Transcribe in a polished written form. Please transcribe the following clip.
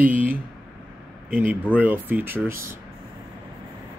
Any braille features.